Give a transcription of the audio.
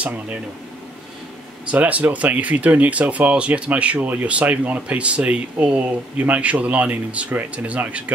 Something on there anyway. So that's a little thing. If you're doing the Excel files, you have to make sure you're saving on a PC, or you make sure the lining is correct and there's no extra.